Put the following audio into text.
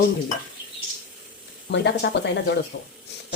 घेऊया. मैदा कसा पचायला जड असतो.